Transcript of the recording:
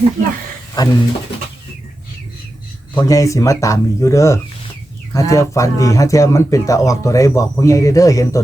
อันพ่อใหญ่สิมาตามอีกอยู่เด้อ หาเที่ยฝันดีหาเที่ยมันเป็นตาออกตัวใดบอกพ่อใหญ่เด้อเห็นตัว